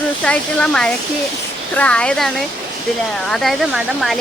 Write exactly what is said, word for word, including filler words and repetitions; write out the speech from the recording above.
ദിവസമായിട്ടുള്ള മഴയ്ക്ക് ഇത്ര ആയതാണ് ഇതിന്. അതായത് മഴ മല.